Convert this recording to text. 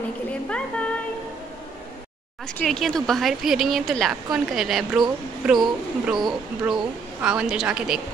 के लिए bye bye. आज की लड़कियाँ तो बाहर फिर रही हैं, तो लैब कौन कर रहा है? Bro bro bro bro, आओ अंदर जाके देखते।